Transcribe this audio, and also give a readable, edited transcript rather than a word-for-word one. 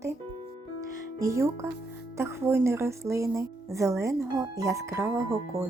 Юка та хвойні рослини зеленого яскравого кольору.